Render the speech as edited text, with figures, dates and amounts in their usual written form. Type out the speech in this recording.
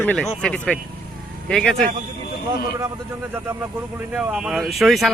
মিলে স্যাটিসফাইড। ঠিক আছে। এখন যদি একটু দোয়া করবেন আমাদের জন্য, যাতে আমরা গরুগুলি নিয়ে আমাদের সহি।